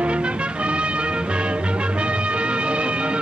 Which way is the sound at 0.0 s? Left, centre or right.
Right.